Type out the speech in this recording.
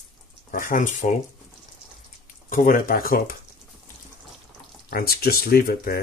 A handful, cover it back up and just leave it there.